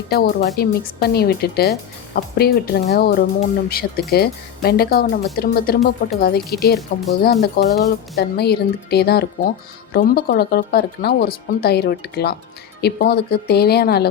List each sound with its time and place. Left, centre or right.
0.1 s speech: left